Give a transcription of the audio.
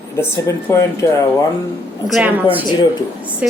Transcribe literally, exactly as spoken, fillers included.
এটা seven point one gram আছে। Zero two.